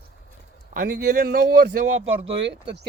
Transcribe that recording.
आणि गेले 9 वर्ष वापरतोय तर.